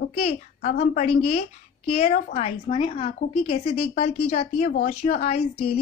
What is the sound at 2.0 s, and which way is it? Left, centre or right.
A woman's voice, left.